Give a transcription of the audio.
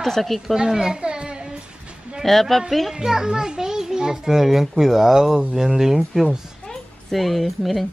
Aquí con uno. ¿Verdad, papi? Los tiene bien cuidados, bien limpios. Sí, miren.